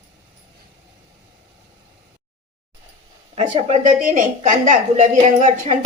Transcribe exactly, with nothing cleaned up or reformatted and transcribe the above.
अशा पद्धतीने कांदा गुलाबी रंगावर छान.